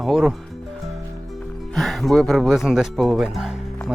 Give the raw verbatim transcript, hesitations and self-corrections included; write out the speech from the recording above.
Гору буде приблизно десь половина.